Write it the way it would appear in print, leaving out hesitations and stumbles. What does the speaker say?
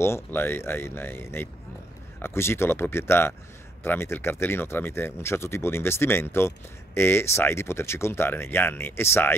Hai acquisito la proprietà tramite il cartellino, tramite un certo tipo di investimento, e sai di poterci contare negli anni e sai